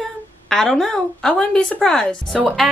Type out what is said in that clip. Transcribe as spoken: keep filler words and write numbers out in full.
I don't know. I wouldn't be surprised. So